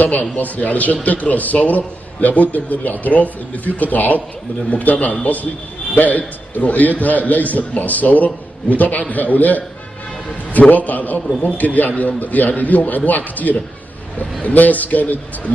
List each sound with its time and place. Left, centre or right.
0.0 s a man's voice: left